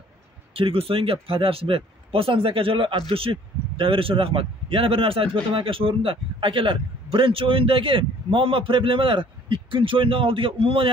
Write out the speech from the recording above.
Kelgusi o'yinga подарочный bilet. Bosamiz, akajonlar, от души доверие uchun rahmat. Yana bir narsa aytib o'taman, aka, shu o'rinda. Akalar, birinchi o'yindagi muammo, problemalar ikkinchi o'yindan oldiga umuman.